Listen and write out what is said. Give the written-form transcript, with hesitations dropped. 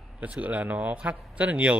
Thật sự là nó khác rất là nhiều.